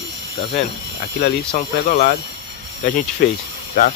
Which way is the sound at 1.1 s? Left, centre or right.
Left.